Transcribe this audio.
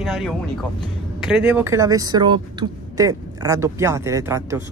Binario unico. Credevo che l'avessero tutte raddoppiate le tratte.